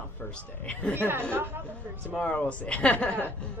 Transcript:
First day. Yeah, not the first. Tomorrow we'll see. Yeah.